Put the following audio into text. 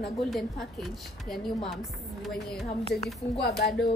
Na golden package ya new moms wenye hamjajifungua bado.